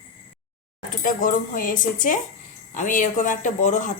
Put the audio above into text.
পাত্রটা গরম হয়ে এসেছে। আমি এরকম একটা বড় হাত।